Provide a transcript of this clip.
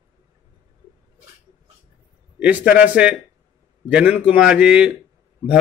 इस तरह से जैनेन्द्र कुमार जी।